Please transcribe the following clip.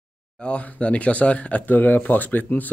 Ja, det er Niklas her. Etter parsplitten.